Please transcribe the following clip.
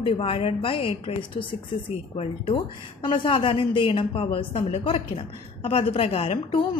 Divided by 8 raise to 6 is equal to, നമ്മൾ സാധാരണ എന്ത് ചെയ്യണം? പവേഴ്സ് നമ്മൾ കുറയ്ക്കണം. അപ്പോൾ അത് പ്രകാരം 2.